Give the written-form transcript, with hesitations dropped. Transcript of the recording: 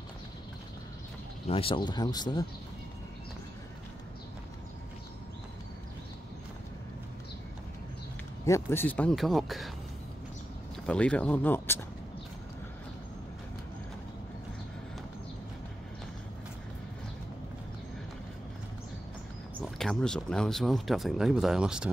Nice old house there. Yep, this is Bangkok. Believe it or not. A lot of cameras up now as well. Don't think they were there last time.